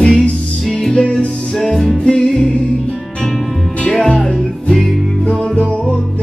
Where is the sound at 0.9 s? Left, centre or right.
Left.